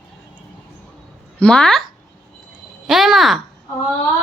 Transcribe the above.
মা, এই মা।